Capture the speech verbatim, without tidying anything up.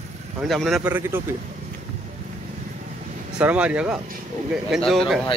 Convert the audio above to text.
हाँ जी, हमने ना पर रखी टोपी, शर्म आ रही है का गंजो हो गया।